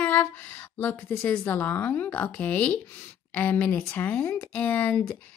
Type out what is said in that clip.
Have, look, this is the long, okay, minute hand, and.